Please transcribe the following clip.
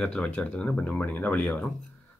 வச்ச இடத்துலேருந்து இப்போ நம்பினீங்கன்னா வெளியே வரும்.